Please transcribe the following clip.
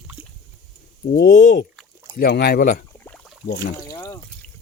โอ้ เลี้ยวง่ายปะล่ะ บอกนั่น